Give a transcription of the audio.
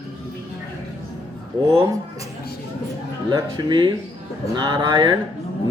Om Lakshmi Narayan.